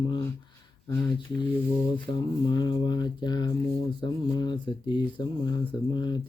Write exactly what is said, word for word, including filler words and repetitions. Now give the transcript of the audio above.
มา อาชีโวสัมมาวาจาโมสัมมาสติสัมมาสมา